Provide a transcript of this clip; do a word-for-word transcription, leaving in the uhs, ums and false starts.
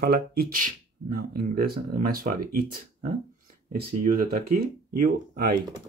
Fala it. Não, em inglês é mais suave. It. Né? Esse user está aqui e o I.